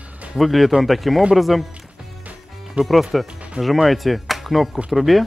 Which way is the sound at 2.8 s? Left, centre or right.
Right.